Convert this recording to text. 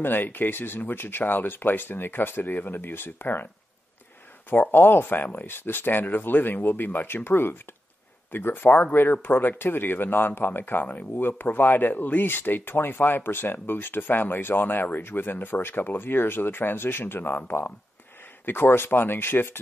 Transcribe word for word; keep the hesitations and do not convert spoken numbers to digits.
Eliminate cases in which a child is placed in the custody of an abusive parent. For all families, the standard of living will be much improved. The far greater productivity of a non-P O M economy will provide at least a twenty-five percent boost to families on average within the first couple of years of the transition to non-P O M. The corresponding shift